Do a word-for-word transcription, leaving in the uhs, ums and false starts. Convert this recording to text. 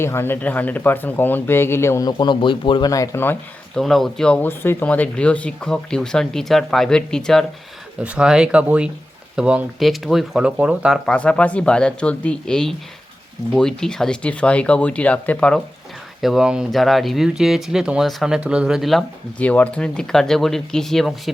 হান্ড্রেডের hundred percent common পেয়ে গেলে অন্য কোনো বই পড়বে না, এটা নয়। তোমরা অতি অবশ্যই তোমাদের গৃহশিক্ষক, tuition teacher, private teacher, সহায়িকা বই এবং টেক্সট বই ফলো করো। তার পাশাপাশি বাজার চলতি এই বইটি, সাজেস্টিভ সহায়িকা বইটি রাখতে পারো। এবং যারা রিভিউ চেয়েছিলে, তোমাদের সামনে তুলে ধরে দিলাম যে অর্থনৈতিক কার্যাবলীর কৃষি এবং।